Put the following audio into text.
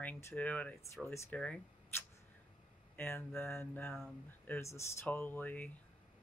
Ring too, and it's really scary. And then there's this totally